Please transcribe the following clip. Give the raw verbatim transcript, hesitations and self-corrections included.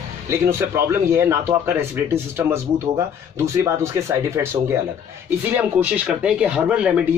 लेकिन उससे प्रॉब्लम यह है ना तो आपका रेस्पिरेटरी सिस्टम मजबूत होगा, दूसरी बात उसके साइड इफेक्ट्स होंगे अलग। इसीलिए हम कोशिश करते हैं कि हर्बल रेमेडी।